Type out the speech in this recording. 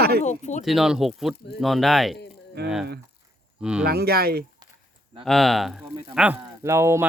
6 ฟุต ที่นอน6 ฟุตนอนได้ เออ นะ หลังใหญ่ เออ เอ้าเรามา